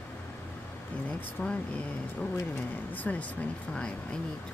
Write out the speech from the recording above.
The next one is, oh wait a minute, this one is 25. I need